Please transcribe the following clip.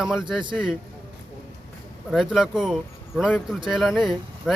అమలు చేసి రైతులకు రుణవిముక్తులు చేయాలని.